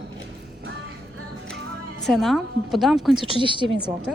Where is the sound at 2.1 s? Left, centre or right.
Centre.